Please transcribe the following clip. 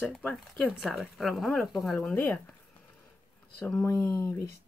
Bueno, quién sabe, a lo mejor me los pongo algún día. Son muy